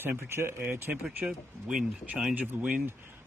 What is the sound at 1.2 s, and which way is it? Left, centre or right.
Speech, centre.